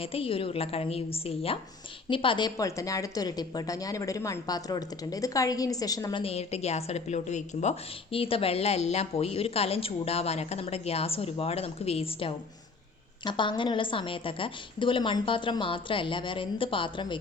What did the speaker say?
ഈ ഒരു ഉരുളക്കിഴങ്ങ് യൂസ് ചെയ്യുക. ഇനിയിപ്പോൾ അതേപോലെ തന്നെ അടുത്തൊരു ടിപ്പ് കേട്ടോ. ഞാനിവിടെ ഒരു മൺപാത്രം എടുത്തിട്ടുണ്ട്. ഇത് കഴുകിയതിന് ശേഷം നമ്മൾ നേരിട്ട് ഗ്യാസ് അടുപ്പിലോട്ട് വെക്കുമ്പോൾ ഈ വെള്ളം എല്ലാം പോയി ഒരു കലം ചൂടാവാനൊക്കെ നമ്മുടെ ഗ്യാസ് ഒരുപാട് നമുക്ക് വേസ്റ്റ് ആവും. അപ്പോൾ അങ്ങനെയുള്ള സമയത്തൊക്കെ ഇതുപോലെ മൺപാത്രം മാത്രമല്ല വേറെ എന്ത് പാത്രം.